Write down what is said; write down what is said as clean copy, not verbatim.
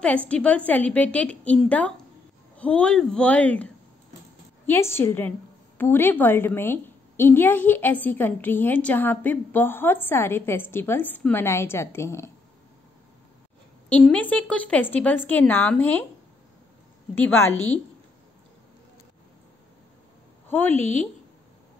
Festival celebrated in the whole world? Yes children, पूरे world में India ही ऐसी country है जहाँ पे बहुत सारे फेस्टिवल्स मनाए जाते हैं। इनमें से कुछ फेस्टिवल्स के नाम हैं दिवाली, होली।